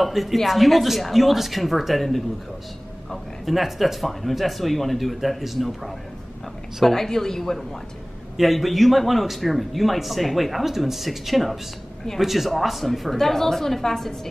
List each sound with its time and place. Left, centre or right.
0.0 s speech: centre